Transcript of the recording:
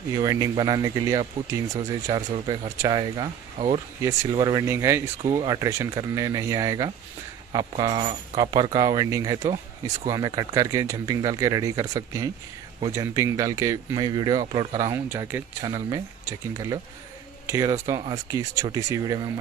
ये वाइंडिंग बनाने के लिए आपको 300 से 400 रुपये खर्चा आएगा। और ये सिल्वर वाइंडिंग है, इसको अल्ट्रेशन करने नहीं आएगा। आपका कॉपर का वाइंडिंग है तो इसको हमें कट करके जंपिंग डाल के रेडी कर सकते हैं। वो जंपिंग डाल के मैं वीडियो अपलोड करा हूँ, जाके चैनल में चेकिंग कर लो। ठीक है दोस्तों, आज की इस छोटी सी वीडियो में।